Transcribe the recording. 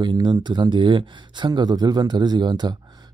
있는 듯한데 상가도 별반 다르지가 않다.